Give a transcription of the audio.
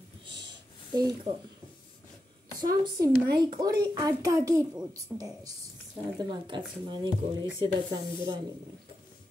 დეიკო. სომსი მაიკური არ გაგიპუწდეს. სად მაგ კაცო მანიკური, ისედაც ამძვრალი მაქვს.